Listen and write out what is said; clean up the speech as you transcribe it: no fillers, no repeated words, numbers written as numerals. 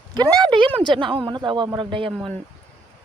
Kana diamond dyan na oh, manatawa murag diamond.